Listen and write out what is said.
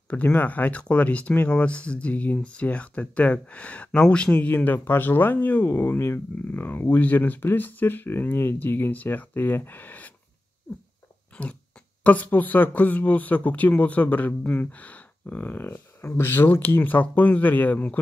Бірдеме айтып қалар, естімей қаласыз деген сияқты. Так, наушник енді по желанию, өздеріңіз білесіздер не деген сияқты, иә. Қыс болса, күз болса, көктем болса, бір жылы киім салып қойыңыздар, иә, мүмкін.